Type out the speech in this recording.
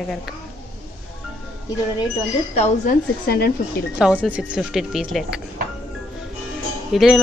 அழகாக இருக்குது. இதோட ரேட் வந்து 1650 ருபீஸ். 1650 ருபீஸில் இருக்குது. இதுலேயுமே.